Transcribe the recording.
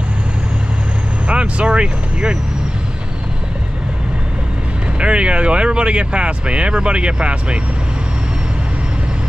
I'm sorry. You guys. There you guys go. Everybody get past me. Everybody get past me.